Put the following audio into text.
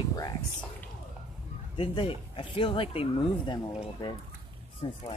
Racks. Didn't they? I feel like they moved them a little bit since.